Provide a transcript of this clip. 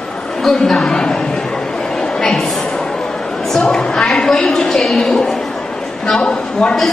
Good number. Nice. So I am going to tell you now what is